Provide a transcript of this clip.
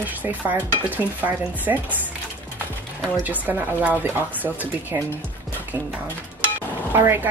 I should say 5, between 5 and 6. And we're just gonna allow the oxtail to begin cooking down. All right, guys.